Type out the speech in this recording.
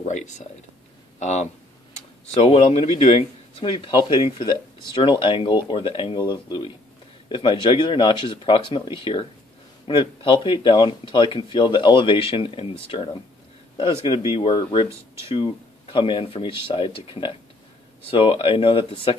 Right side. So what I'm going to be doing is I'm going to be palpating for the sternal angle or the angle of Louis. If my jugular notch is approximately here, I'm going to palpate down until I can feel the elevation in the sternum. That is going to be where ribs 2 come in from each side to connect. So I know that the second